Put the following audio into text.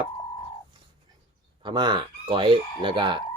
พม่าก๋อยแล้วก็